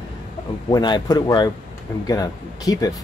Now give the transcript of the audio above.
When I put it where I'm going to keep it.